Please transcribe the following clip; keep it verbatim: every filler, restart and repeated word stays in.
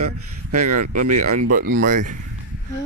Hang on, let me unbutton my.